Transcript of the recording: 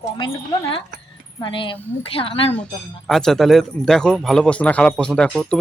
কমেন্টগুলো না মানে মুখে আনার মতন না। আচ্ছা তাহলে দেখো ভালো প্রশ্ন না খারাপ প্রশ্ন দেখো তুমি।